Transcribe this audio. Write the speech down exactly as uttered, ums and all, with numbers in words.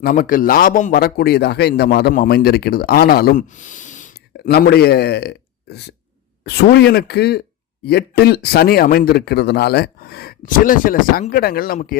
நமக்கு லாபம் வரக்கூடியதாக இந்த மாதம் அமைந்திருக்கிறது. ஆனாலும் நம்முடைய சூரியனுக்கு எட்டில் சனி அமைந்திருக்கிறதுனால சில சில சங்கடங்கள் நமக்கு.